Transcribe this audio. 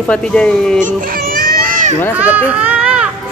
Fatih Jain. Gimana, sedap nih?